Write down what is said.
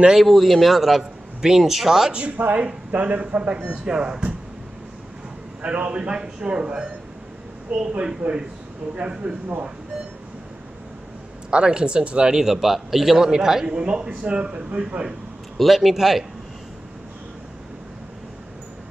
Enable the amount that I've been charged. You pay, don't ever come back in this garage. And I'll be making sure of that. All BPs will go through tonight. I don't consent to that either, but are you going to let me pay? You will not be served at BP. Let me pay.